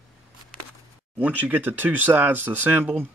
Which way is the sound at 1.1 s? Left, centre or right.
Right.